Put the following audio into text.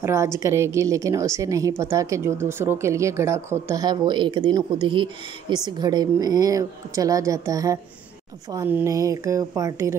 राज करेगी, लेकिन उसे नहीं पता कि जो दूसरों के लिए घड़ा खोदता है वो एक दिन खुद ही इस घड़े में चला जाता है। अफ़ान ने एक पार्टी।